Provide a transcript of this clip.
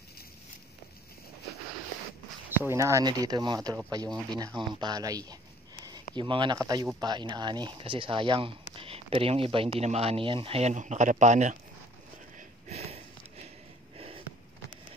So inaani dito mga tropa yung binahang palay. Yung mga nakatayo pa inaani kasi sayang. Pero yung iba hindi na maani yan. Ayan oh, nakadapa na.